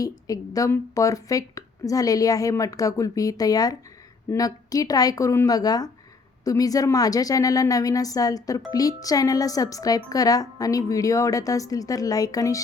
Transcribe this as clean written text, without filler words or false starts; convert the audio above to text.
एकदम परफेक्ट झालेली आहे मटका कुल्फी तयार. नक्की ट्राय करून बघा. तुम्ही जर माझ्या चॅनलला नवीन असाल तर प्लीज चॅनलला सबस्क्राईब करा आणि व्हिडिओ आवडत असतील तर लाईक आणि